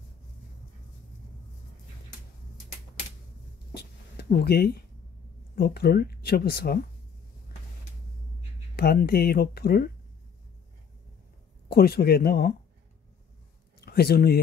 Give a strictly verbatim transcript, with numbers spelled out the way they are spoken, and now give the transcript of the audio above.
두 개의 로프를 접어서 반대의 로프를 고리 속에 넣어 회전 후에.